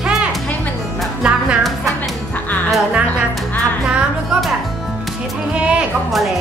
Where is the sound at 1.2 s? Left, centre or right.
Centre.